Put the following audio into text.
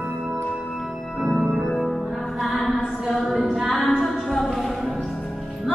When I find myself in times of trouble,